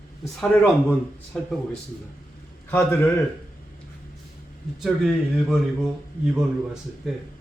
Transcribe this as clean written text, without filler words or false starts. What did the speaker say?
사례로 한번 살펴보겠습니다. 카드를 이쪽이 1번이고 2번으로 봤을 때.